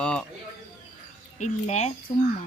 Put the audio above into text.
இல்ல சும்மா.